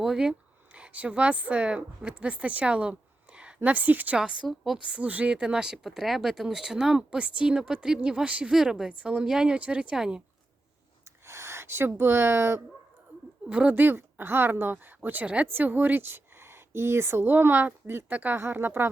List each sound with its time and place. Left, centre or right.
0.0 s speech: centre
4.2 s a woman's voice: centre
4.9 s speech: centre
8.9 s speech: centre
11.0 s a sound: right
13.5 s speech: centre